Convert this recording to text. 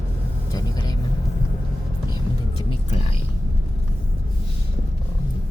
จอดนี่ก็ได้มั้ง เนี่ยมันถึงจะไม่ไกล